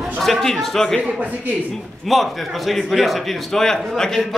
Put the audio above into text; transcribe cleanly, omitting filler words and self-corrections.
Septyni stokit. Reikia pasikeisit. Mokytojas pasakyk, kurie septyni stoja, a kiti.